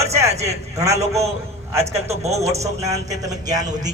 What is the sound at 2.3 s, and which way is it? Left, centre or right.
Speech, centre.